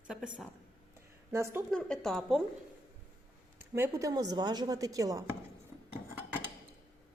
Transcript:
Записали. Наступним етапом ми будемо зважувати тіла.